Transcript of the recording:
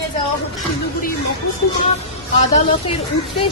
দেওয়া হচ্ছে শিলিগুড়ি মহকুমা আদালতের উদ্দেশ্যে।